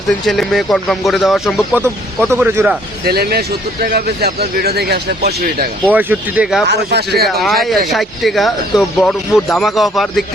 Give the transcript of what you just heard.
ছেলে মেয়ে কনফার্ম করে দেওয়া সম্ভব। কত কত করে জোড়া? ছেলে মেয়ে 70 টাকা বেশি, আপনার ভিডিও দেখে আসলে 65 টাকা। 65 টাকা, 65 টাকা, আয় 60 টাকা। তো ভরপুর ধামাকা অফার দেখতে।